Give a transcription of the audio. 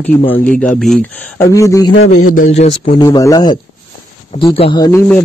की मांगेगा भीख। अब ये देखना बेहद दिलचस्प होने वाला है कि कहानी में।